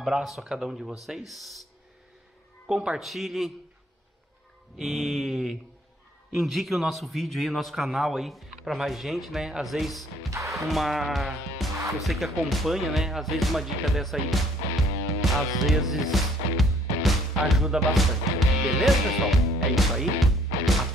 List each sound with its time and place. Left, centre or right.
0.0 s a man's voice: centre
2.7 s speech: centre
3.0 s a man's voice: centre
4.7 s a man's voice: centre
10.3 s music: right
10.7 s a man's voice: centre
15.2 s music: centre